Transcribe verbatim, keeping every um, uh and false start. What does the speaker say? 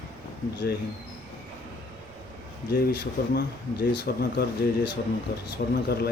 Jai Hind. Jai Vishwakarma, Jai Swarnakar, Jai Jai Swarnakar. Swarnakar.